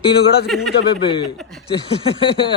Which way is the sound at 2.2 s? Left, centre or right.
Centre.